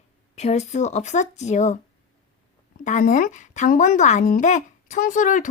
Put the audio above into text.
별 수 없었지요. 나는 당번도 아닌데 청소를